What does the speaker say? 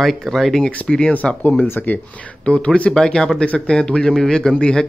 Bike riding experience आपको मिल सके। तो थोड़ी सी बाइक यहाँ पर देख सकते हैं धूल जमी हुई है, गंदी है।